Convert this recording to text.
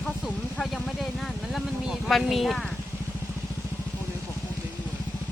เขาสุมเขายังไม่ได้นั่นมันแล้วมันมี มันมี หญ้า พวกนี้บอกพวกนี้วัว